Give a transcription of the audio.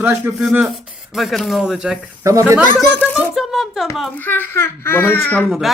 Tıraş köpüğümü. Bakalım ne olacak. Tamam, yeter. Tamam. Bana hiç kalmadı.